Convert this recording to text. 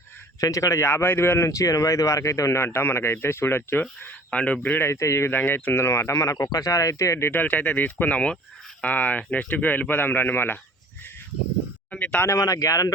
Friends, ఇక్కడ 55,000 నుంచి 85 వరకు అయితే ఉన్నాయంట మనకైతే చూడొచ్చు. అండ్ బ్రీడ్ అయితే ఈ విధంగా అయితే ఉందన్నమాట. మనకు ఒక్కసారి అయితే డీటెయిల్స్ అయితే తీసుకుందాము. నెక్స్ట్కి వెళ్ళిపోదాం రండి మళ్ళీ. మీ తానేమన్నా గ్యారంటీ?